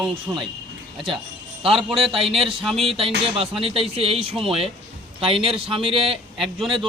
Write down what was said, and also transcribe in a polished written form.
অংশ নাই। আচ্ছা, তারপরে তাইনের স্বামী তাইনরে বাঁচানি তাইছে। এই সময়ে তাইনের স্বামীরে একজনে।